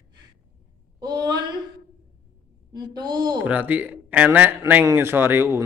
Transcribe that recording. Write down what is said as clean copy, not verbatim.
Un. Entu. Berarti enek neng ngisore.